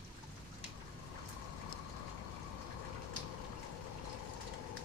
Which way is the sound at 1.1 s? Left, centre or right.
Left.